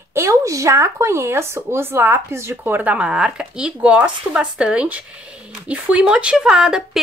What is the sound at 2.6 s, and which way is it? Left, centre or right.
Speech, right.